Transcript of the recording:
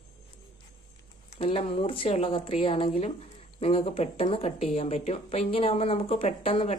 നല്ല മൂർച്ചയുള്ള കത്രികയാണെങ്കിലും നിങ്ങൾക്ക് പെട്ടെന്ന് കട്ട് ചെയ്യാൻ പറ്റും. അപ്പോൾ ഇങ്ങനെ ആകുമ്പോൾ നമുക്ക് പെട്ടെന്ന്.